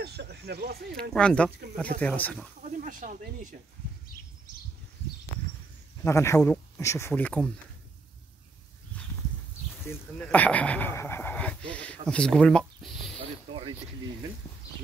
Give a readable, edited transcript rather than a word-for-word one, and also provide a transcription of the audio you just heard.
وعندها هاد التيراس هنا. غادي مع ال chantier نيشان. حنا غنحاولوا نشوفوا لكم نفزقوا بالماء. غادي تدور على يديك اليمين.